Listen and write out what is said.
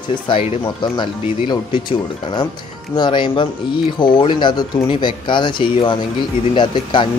Side മൊത്തം നല്ല രീതിയിൽ ഒട്ടിച്ചു കൊടുക്കണം. എന്ന് പറയുമ്പം ഈ ഹോളിന്റെ അകത്ത് തുണി വെക്കാതെ ചെയ്യുവാണെങ്കിൽ ഇതിന്റെ അകത്ത്.